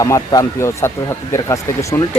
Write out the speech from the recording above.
আমার প্রান্তীয় ছাত্রছাত্রীদের কাছ থেকে শুনেছি।